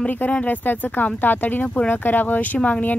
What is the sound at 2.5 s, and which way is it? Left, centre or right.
Speech, left.